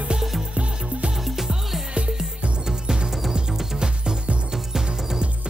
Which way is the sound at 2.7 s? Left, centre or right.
Right.